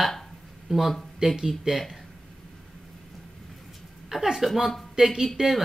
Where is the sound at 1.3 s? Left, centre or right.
Centre.